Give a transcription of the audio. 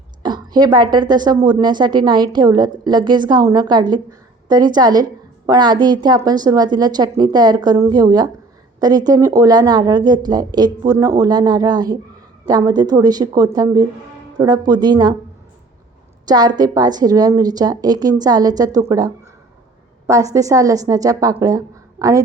हे बॅटर तसं मुरण्यासाठी नाही ठेवलं, लगेच घावणं काढलीत तरी चालेल, पण आधी इथे आपण सुरुवातीला चटणी तयार करून घेऊया. तर इथे मी ओला नारळ घेतला आहे, एक पूर्ण ओला नारळ आहे. त्यामध्ये थोडीशी कोथिंबीर, थोडा पुदिना, 4 ते 5 हिरव्या मिरच्या, 1 इंच आल्याचा तुकडा, 5 ते 6 लसणाच्या पाकळ्या आणि